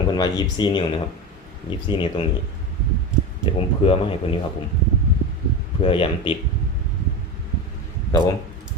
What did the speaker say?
เพิ่นว่า24นิ้วนะครับ24นิ้วตรงนี้ เดี๋ยวผมเผื่อมาให้เพิ่นอยู่ครับผม เพื่ออย่ามันติด ครับผม